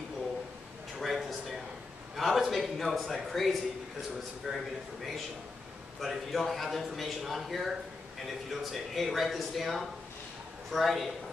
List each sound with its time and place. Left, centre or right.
0.9 s a sound: centre
2.1 s a man's voice: centre
5.9 s a man's voice: centre